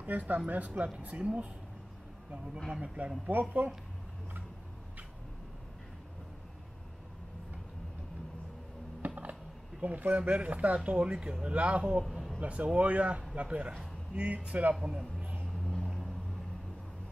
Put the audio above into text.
Esta mezcla que hicimos, la volvemos a mezclar un poco. Y como pueden ver, está todo líquido, el ajo, la cebolla, la pera. Y se la ponemos.